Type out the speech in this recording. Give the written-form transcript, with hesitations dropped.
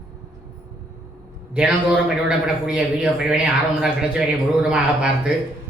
தினந்தோறும் பதிவிடப்படக்கூடிய வீடியோ பதிவினை ஆரம்பம் முதல் கடைசி வரை முழுவதுமாக பார்த்து.